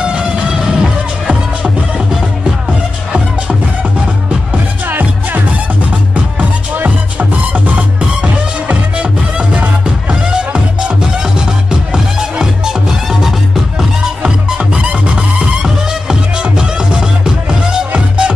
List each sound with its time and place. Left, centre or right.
0.0 s music: right
0.5 s music: right
4.8 s music: right
10.3 s music: right
11.9 s music: centre
15.6 s music: right